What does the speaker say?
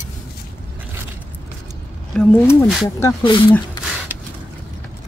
Rau muống mình sẽ cắt luôn nha.